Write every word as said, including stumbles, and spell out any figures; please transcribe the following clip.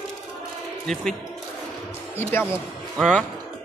Les frites. Hyper bon. Voilà.